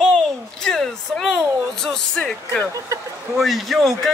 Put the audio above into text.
Oh, yes, oh, zo sick. Oh, yo, kijk.